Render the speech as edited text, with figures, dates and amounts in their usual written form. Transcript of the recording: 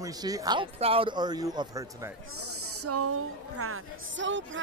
Shi. How proud are you of her tonight? So proud. So proud.